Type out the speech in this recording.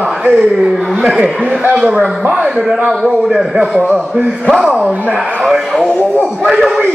Amen. As a reminder that I rolled that heifer up. Come on now. Where you